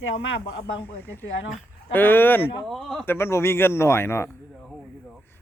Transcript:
ซวมาบ่เอาบังเบิดจะเตือเนาะ เอิ้น แต่มันบ่มีเงินหน่อยเนาะ อยู่ดอกฮู้อยู่ดอก